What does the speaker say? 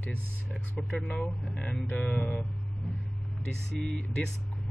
It is exported now, and disk.